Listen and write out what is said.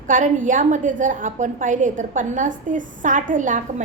कारण यामध्ये जर आपण पाहिले तर 50 ते 60 लाख.